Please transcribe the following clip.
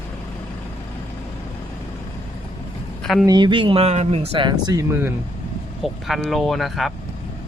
คันนี้วิ่งมา 146,000 โลนะครับ